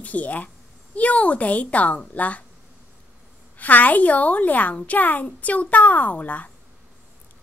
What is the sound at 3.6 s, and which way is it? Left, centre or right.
Speech, left.